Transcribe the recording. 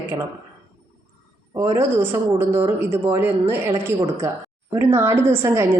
വെക്കണം. ഓരോ ദിവസം കൂടുന്തോറും ഇതുപോലെ ഒന്ന് ഇളക്കി കൊടുക്കുക. ഒരു 4 ദിവസം കഴിഞ്ഞ്.